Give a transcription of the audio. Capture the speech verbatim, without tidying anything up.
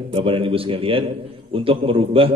Bapak dan Ibu sekalian, untuk merubah.